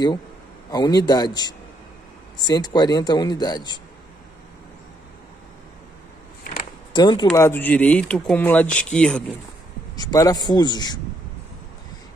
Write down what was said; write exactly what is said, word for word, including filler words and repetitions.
A unidade, cento e quarenta unidades. Tanto o lado direito como o lado esquerdo, os parafusos.